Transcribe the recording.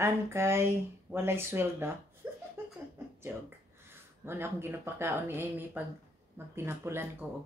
An kay walay sweldo. Joke. Mao na akong ginapakaon ni Amy pag magtinapulan ko og.